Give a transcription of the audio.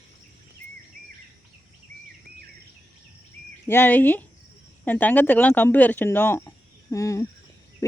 ஏன் அழகி, என் தங்கத்துக்கெல்லாம் கம்பு இறைச்சிருந்தோம். ம்.